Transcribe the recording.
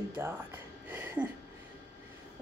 Dark.